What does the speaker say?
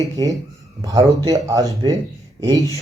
থেকে ভারতে আসবে এই।